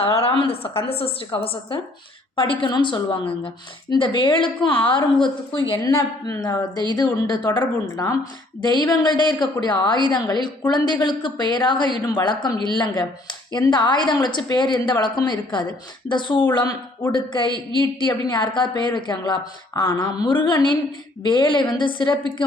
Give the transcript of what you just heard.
தவறாமல் இந்த கந்தசஷ்டி கவசத்தை படிக்கணும்னு சொல்லுவாங்கங்க. இந்த வேலுக்கும் ஆறுமுகத்துக்கும் என்ன இது உண்டு, தொடர்பு உண்டுனா, தெய்வங்கள்டே இருக்கக்கூடிய ஆயுதங்களில் குழந்தைகளுக்கு பெயராக இடும் வழக்கம் இல்லைங்க. எந்த ஆயுதங்களை வச்சு பேர் எந்த வழக்கமும் இருக்காது. இந்த சூளம், உடுக்கை, ஈட்டி அப்படின்னு யாருக்காவது பேர் வைக்காங்களா? ஆனால் முருகனின் வேலை வந்து சிறப்பிக்கும்.